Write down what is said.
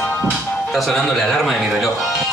Está sonando la alarma de mi reloj.